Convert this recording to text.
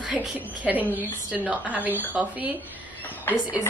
Like getting used to not having coffee. This is